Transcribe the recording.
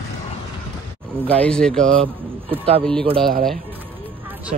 Guys एक कुत्ता बिल्ली को डरा रहा है।